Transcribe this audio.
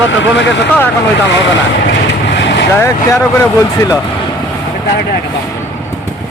কমে গেছে তো এখন ওই দাম হবে না। যাই হোক 13 করে বলছিল। 13 টাকা দাম।